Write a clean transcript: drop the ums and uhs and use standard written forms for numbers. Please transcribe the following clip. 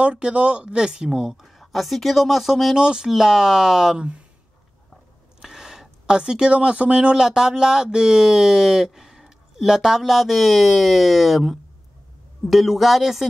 Quedó décimo. Así quedó más o menos la tabla de lugares.